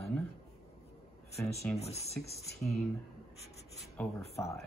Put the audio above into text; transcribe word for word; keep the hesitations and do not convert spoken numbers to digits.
Finishing with sixteen over five.